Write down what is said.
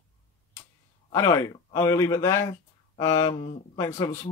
Anyway, I'm going to leave it there. Thanks ever so